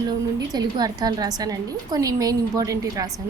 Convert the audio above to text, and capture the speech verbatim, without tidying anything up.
నుండి తెలుగు అర్థాలు రాశానండి. కొన్ని మెయిన్ ఇంపార్టెంట్ రాశాను.